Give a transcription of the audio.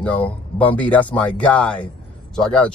You know, Bun B, that's my guy. So I got to